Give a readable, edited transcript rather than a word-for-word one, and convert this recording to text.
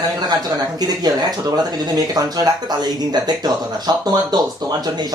আমি কথা কাটছো কেন? এখন কি দেখি হবে? হ্যাঁ, ছোটবেলা থেকে যদি মেয়েকে কন্ট্রোলে রাখতে তাহলে এই দিনটা দেখতে হতো না। সব তোমার দোষ, তোমার জন্য।